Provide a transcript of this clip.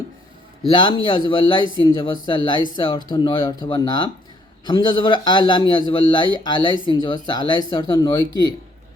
লাম ইয়া জবর লাই, সিন জবর সা, লাইসা অর্থ নয় অথবা না। হামজা জবর আ, লাম ইয়া জবর লাই, আলাই, সিন জবর সা, আলাইসা অর্থ নয় কি।